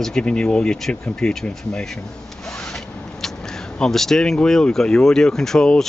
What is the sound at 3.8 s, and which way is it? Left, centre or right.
Speech, centre.